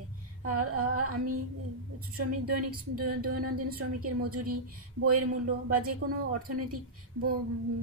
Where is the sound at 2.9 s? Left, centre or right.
Right.